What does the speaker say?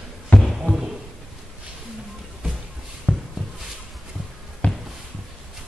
Ondo.